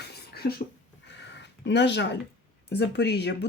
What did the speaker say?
Скажу. На жаль, Запоріжжя.